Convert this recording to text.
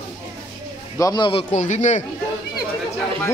Doamna, vă convine?